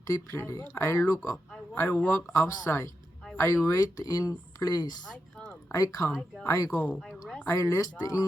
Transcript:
Deeply. I look up. I walk outside. I wait in place. I come. I go. I rest in.